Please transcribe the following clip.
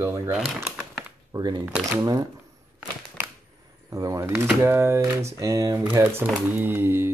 Building ground. We're gonna eat this in a minute. Another one of these guys, and we had some of these.